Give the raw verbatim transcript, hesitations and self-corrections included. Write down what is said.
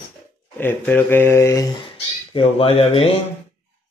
Espero que, que os vaya bien.